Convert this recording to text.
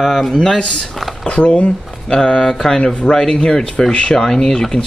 Nice chrome kind of writing here. It's very shiny, as you can